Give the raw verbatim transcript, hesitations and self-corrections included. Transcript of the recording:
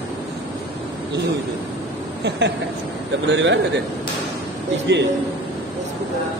Lu itu. Dapat dari mana deh? I G.